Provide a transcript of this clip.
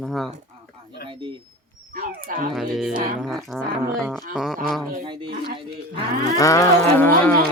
นะฮะ ยังไงดี เอาสาม ยังไงดีนะฮะ สามเลย ยังไงดียังไงดี อ่า